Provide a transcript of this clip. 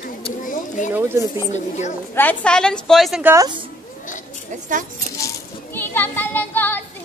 You know it's gonna be in the video. Right, silence, boys and girls. Let's start. Igama lenkosi.